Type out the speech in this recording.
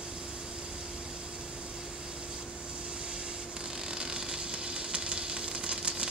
(no speech)